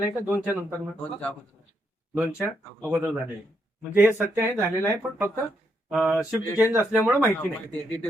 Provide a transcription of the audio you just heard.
आहे का दोनच्या नंतर? दोनच्या अगोदर. दोनच्या अगोदर झाले. म्हणजे हे सत्य आहे, झालेलं आहे, पण फक्त शिफ्ट चेंज असल्यामुळे माहिती नाही. माहिती.